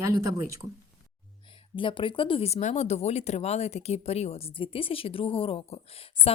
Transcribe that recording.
Табличку. Для прикладу візьмемо доволі тривалий такий період з 2002 року.